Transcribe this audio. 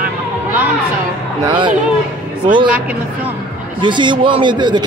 I'm Home Alone, so Nice. Well, I'm back in the film industry. You see, well, I mean, the